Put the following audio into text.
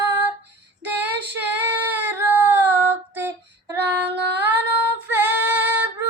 দেশের রক্তে রাঙানো।